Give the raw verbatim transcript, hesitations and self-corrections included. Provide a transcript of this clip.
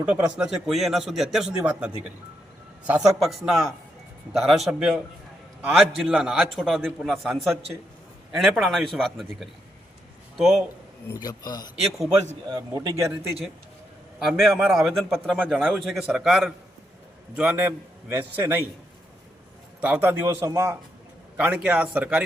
મોટો પ્રશ્ન છે, કોઈએ એના સુધી અત્યાર સુધી વાત નથી કરી. શાસક પક્ષના ધારાસભ્ય આ જ જિલ્લાના, આ જ છોટાઉદેપુરના સાંસદ છે, એણે પણ આના વિશે વાત નથી કરી. તો એ ખૂબ જ અ, મોટી ગેરરીતિ છે. અમે અમારા આવેદનપત્રમાં જણાવ્યું છે કે સરકાર જો આને વેચશે નહીં તો આવતા દિવસોમાં, કારણ કે આ સરકારી